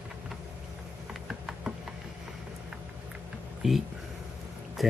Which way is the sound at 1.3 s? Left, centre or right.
Centre.